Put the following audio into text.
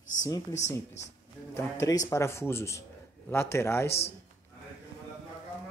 Simples, simples. Então, 3 parafusos laterais.